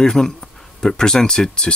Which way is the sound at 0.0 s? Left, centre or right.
Centre.